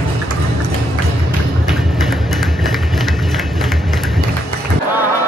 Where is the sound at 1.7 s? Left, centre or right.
Centre.